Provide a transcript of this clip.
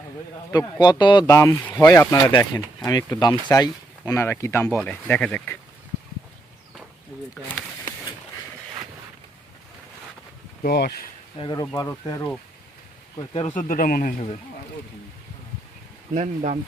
তো কত দাম হয় আপনারা দেখেন, আমি একটু দাম চাই, ওনারা কি দাম বলে দেখা যাক। 10, 11, 12, 13, 13, 14টা মনে হয় হবে। নেন দাম।